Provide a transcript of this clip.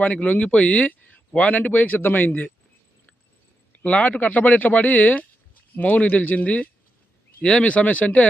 వానికి లొంగిపోయి వానంటి పోయేకి సిద్ధమైంది. లాటుకు అట్లబడి ఇట్లబడి మౌనికి తెలిసింది. ఏమి సమస్య అంటే.